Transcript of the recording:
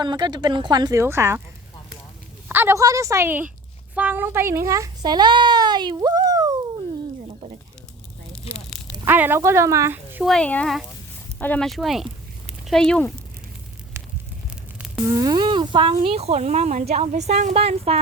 มันก็จะเป็นควันสีขาว อ่ะเดี๋ยวพ่อจะใส่ฟางลงไปอีกนะคะ ใส่เลยวู้ นี่ใส่ลงไปเลย อ่ะเดี๋ยวเราก็จะมาช่วยนะคะ เราจะมาช่วย ยุ่ง ฟางนี่ขนมาเหมือนจะเอาไปสร้างบ้านฟาง